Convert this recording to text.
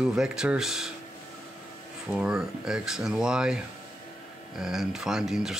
Two vectors for x and y and find the